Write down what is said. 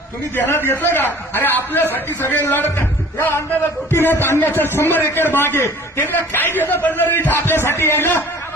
तुम्ही ध्यानात घेतलं का? अरे, आपल्यासाठी सगळे लढत. या अण्णाला गोपीनाथ अण्णाच्या 100 एकर बाग आहे, त्यांना काय घेणं पडलं रे इथं आपल्यासाठी यायला?